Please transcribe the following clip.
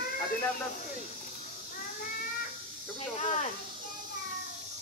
I didn't have enough space. Here we go, Hang on.